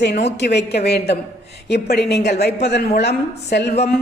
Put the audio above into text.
நோக்கி வைக்க வேண்டும். இப்படி நீங்கள் வைப்பதன் மூலம் செல்வம்.